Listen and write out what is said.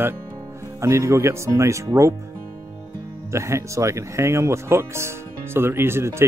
I need to go get some nice rope to hang, so I can hang them with hooks so they're easy to take.